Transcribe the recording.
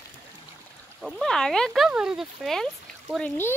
ரொம்ப அழகாக வருது ஃப்ரெண்ட்ஸ். ஒரு.